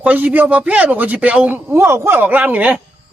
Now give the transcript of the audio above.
ข่อยสิไปเอาผ้าแพร่ข่อยสิไปเอางัวเอาควายออกลามนี่แหม